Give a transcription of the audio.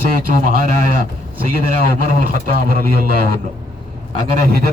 നിശ്ചയിച്ചു മഹാനായ സയ്യിദനാ ഉമർ ഉൽ ഖത്താബ് റളിയല്ലാഹു അൻഹു. അങ്ങനെ ഹിജ്റ